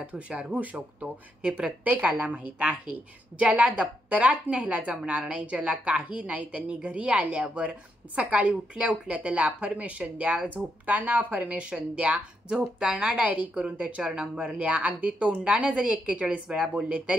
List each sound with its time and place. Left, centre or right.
0.3 s speech: right
10.6 s speech: centre
10.9 s a woman's voice: right